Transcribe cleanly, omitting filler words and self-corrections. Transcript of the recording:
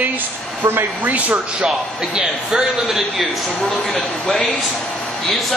From a research shop. Again, very limited use. So we're looking at the waist, the inside.